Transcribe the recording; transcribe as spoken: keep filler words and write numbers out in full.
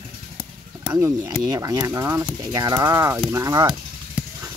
Ấn vô nhẹ nhẹ các bạn nha, đó nó sẽ chạy ra đó, giờ mình ăn thôi.